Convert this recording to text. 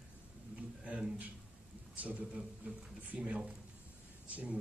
And so the female seemingly.